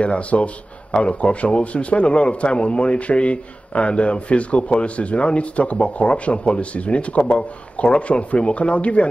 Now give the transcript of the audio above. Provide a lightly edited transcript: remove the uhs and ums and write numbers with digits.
Get ourselves out of corruption. Well, so we spend a lot of time on monetary and fiscal policies. We now need to talk about corruption policies. We need to talk about corruption framework. And I'll give you an